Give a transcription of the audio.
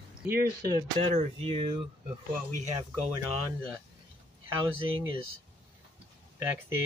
Here's a better view of what we have going on. The housing is back there.